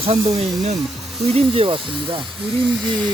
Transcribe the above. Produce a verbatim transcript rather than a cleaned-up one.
산동에 있는 의림지에 왔습니다. 의림지.